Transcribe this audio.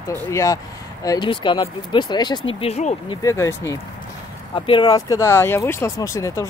Я, Люська, она быстро, я сейчас не бежу, не бегаю с ней. А первый раз, когда я вышла с машины, это уже